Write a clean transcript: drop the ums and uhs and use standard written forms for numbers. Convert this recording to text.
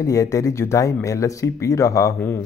लिए तेरी जुदाई में लस्सी पी रहा हूँ।